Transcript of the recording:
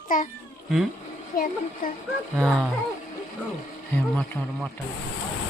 हा, हे मटण मटण.